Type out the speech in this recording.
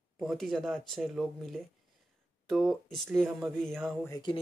बहुत ही ज़्यादा अच्छे लोग मिले, तो इसलिए हम अभी यहाँ हो, है कि नहीं।